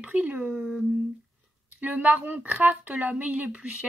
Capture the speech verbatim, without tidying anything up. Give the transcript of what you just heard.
J'ai pris le, le marron craft là, mais il est plus cher.